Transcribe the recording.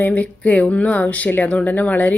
വെക്കുകയോ ഒന്നും ആവശ്യമില്ല. അതുകൊണ്ട് തന്നെ വളരെ